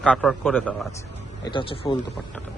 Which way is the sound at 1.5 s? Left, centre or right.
Centre.